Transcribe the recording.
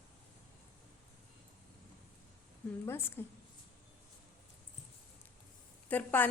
बस काय. तर पाणी.